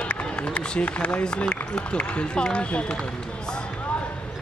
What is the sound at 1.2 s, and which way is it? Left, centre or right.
Speech, left.